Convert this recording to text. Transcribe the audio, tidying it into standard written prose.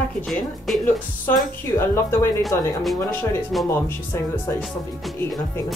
Packaging, it looks so cute. I love the way they've done it. I mean, when I showed it to my mom, she was saying it looks like it's something you could eat, and I think that's